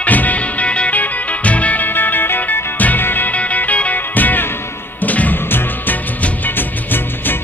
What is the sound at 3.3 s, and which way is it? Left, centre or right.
Music, left.